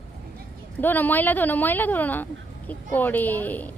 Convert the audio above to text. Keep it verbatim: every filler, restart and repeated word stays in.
ধরো না, ময়লা ধরো না, ময়লা ধরো না, কি করে।